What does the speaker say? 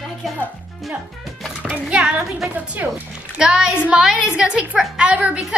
Back up. No. And yeah, and I'll pick it back up too. Guys, mine is going to take forever because